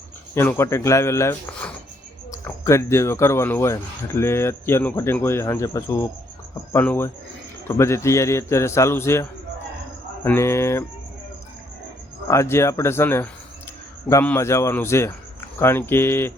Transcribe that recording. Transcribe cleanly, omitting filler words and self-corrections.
એનું cutting લાઈવે live કરી દેવા કરવાનું હોય. એટલે અત્યારનું કટિંગ હોય, સાંજે પાછું આપવાનું હોય. તો બધી તૈયારી અત્યારે ચાલુ છે. અને આજે આપણે છે ને ગામમાં જવાનું છે, કારણ કે.